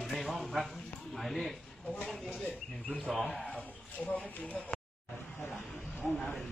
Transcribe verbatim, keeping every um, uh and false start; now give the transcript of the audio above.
ในห้องพักหมายเลข หนึ่งศูนย์สอง ห้องน้ำเป็น